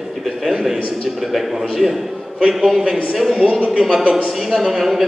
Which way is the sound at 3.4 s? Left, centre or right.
Right.